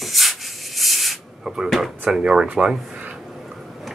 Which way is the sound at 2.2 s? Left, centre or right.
Centre.